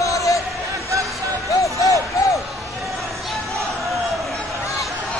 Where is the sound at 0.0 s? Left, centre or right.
Left.